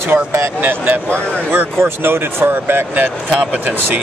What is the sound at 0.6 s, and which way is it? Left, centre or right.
Speech, right.